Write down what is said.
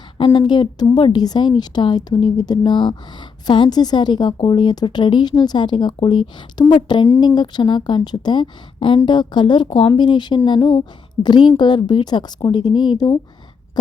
And ನನಗೆ ತುಂಬ design ಇಷ್ಟ ಆಯಿತು. ನೀವು ಇದನ್ನು ಫ್ಯಾನ್ಸಿ ಸ್ಯಾರಿಗೆ ಹಾಕ್ಕೊಳ್ಳಿ ಅಥವಾ ಟ್ರೆಡಿಷ್ನಲ್ ಸ್ಯಾರಿಗೆ ಹಾಕ್ಕೊಳ್ಳಿ, ತುಂಬ ಟ್ರೆಂಡಿಂಗಾಗಿ ಚೆನ್ನಾಗಿ ಕಾಣಿಸುತ್ತೆ. And colour combination ನಾನು green colour beads ಹಾಕಿಸ್ಕೊಂಡಿದ್ದೀನಿ. ಇದು.